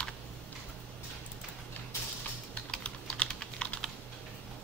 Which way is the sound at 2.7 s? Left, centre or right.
Centre.